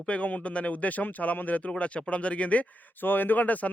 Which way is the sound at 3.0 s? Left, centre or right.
Left.